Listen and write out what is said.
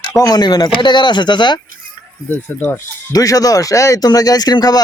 কমও নিবে না। কয় টাকার আছে চাচা? 210। 210। এই তোমরা কি আইসক্রিম খাবা?